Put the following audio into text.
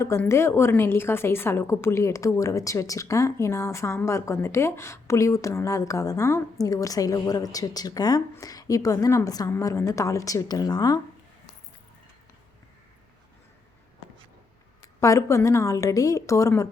வந்து ஒரு நெல்லிக்காய் சைஸ் அளவுக்கு புளி எடுத்து ஊற வச்சு வச்சுருக்கேன். ஏன்னா சாம்பாருக்கு வந்துட்டு புளி ஊற்றணும்ல, அதுக்காக தான் இது ஒரு சைடில் ஊற வச்சு வச்சுருக்கேன். இப்போ வந்து நம்ம சாம்பார் வந்து தாளித்து விட்டுடலாம். பருப்பு வந்து நான் ஆல்ரெடி துவரம் பருப்பு.